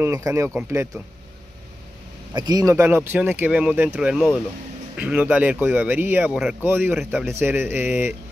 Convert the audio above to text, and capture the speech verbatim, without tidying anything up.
Un escaneo completo. Aquí nos dan las opciones que vemos dentro del módulo. Nos da leer código de avería, borrar código, restablecer eh,